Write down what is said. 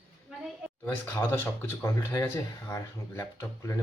তো ব্যাস, খাওয়া দাওয়া সব কিছু কমপ্লিট হয়ে গেছে, আর ল্যাপটপ খুলে।